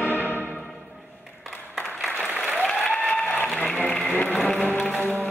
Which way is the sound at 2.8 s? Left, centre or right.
Left.